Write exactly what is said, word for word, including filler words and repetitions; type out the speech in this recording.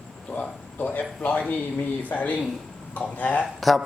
ตัวตัว เอฟ ร้อยนี่มี fairing ของแท้ ครับ